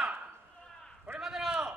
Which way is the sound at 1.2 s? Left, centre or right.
Centre.